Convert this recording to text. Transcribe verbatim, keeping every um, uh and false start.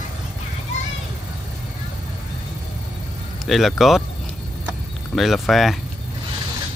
Đây là cốt, còn đây là pha.